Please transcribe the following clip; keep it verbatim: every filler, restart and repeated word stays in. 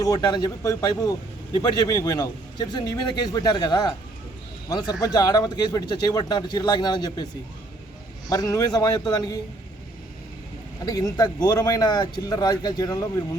కొట్టారని చెప్పి పోయి పైపు రిపేర్ చేయడానికి పోయినావు. చెప్పేసి నీ మీద కేసు పెట్టారు కదా. మన సర్పంచ్ ఆడమత కేసు పెట్టించా, చేయబట్టినారు, చీరలాగినారని చెప్పేసి. మరి నువ్వేం సమాధానం చెప్తావు దానికి? అంటే ఇంత ఘోరమైన చిల్లర రాజకీయాలు చేయడంలో మీరు ముందు.